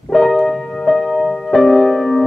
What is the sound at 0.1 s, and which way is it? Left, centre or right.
Music, centre.